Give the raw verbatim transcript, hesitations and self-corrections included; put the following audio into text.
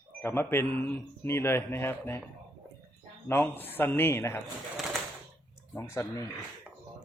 กลับมาเป็นนี่เลยนะครับนะ น้องซันนี่นะครับ น้องซันนี่